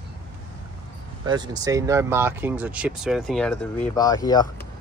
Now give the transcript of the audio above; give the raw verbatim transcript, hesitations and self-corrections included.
But as you can see, no markings or chips or anything out of the rear bar here.